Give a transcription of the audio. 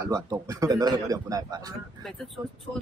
乱动，等得有点不耐烦。每次出。